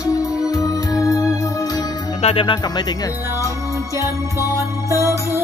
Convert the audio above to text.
Hiện tại thì em đang cầm máy tính này.